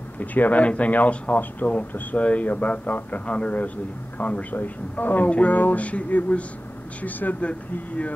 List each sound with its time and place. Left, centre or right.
0.2 s speech: left
5.3 s music: left
7.0 s speech: left